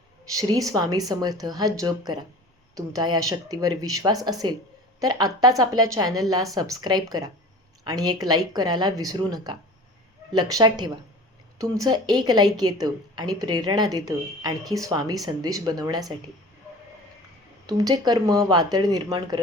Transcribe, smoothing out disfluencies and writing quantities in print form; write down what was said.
श्री स्वामी समर्थ हा जप करा. तुमचा या शक्तीवर विश्वास असेल तर आत्ताच आपल्या चॅनलला सबस्क्राईब करा आणि एक लाईक करायला विसरू नका. लक्षात ठेवा, तुमचं एक लाईक येतं आणि प्रेरणा देतं आणखी स्वामी संदेश बनवण्यासाठी. तुमचे कर्म वादळ निर्माण करत.